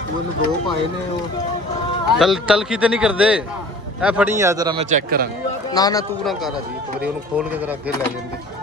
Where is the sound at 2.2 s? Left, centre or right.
Centre; by 5.2 s right.